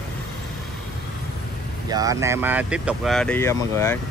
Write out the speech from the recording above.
Giờ anh em tiếp tục đi mọi người ơi.